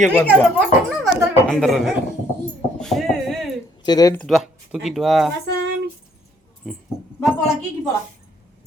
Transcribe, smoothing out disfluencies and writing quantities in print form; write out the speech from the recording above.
உட்காந்துக்குவான். போட்டோம்னா வந்துடுறது. வந்துடுறது. சரி, எடுத்துட்டு வா, தூக்கிட்டு வா. சாமி, வா போலாம், கீக்கி போலாம்.